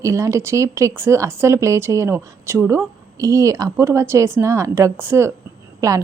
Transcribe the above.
ఇలాంటి cheap tricks అస్సలు play చేయను. చూడు, ఈ అపూర్వ చేసిన డ్రగ్స్ ప్లాన్.